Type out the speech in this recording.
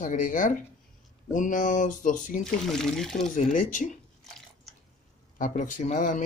A agregar unos 200 mililitros de leche aproximadamente.